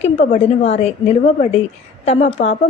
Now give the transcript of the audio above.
అభిషేకింపబడిన వారే నిలువబడి తమ పాప.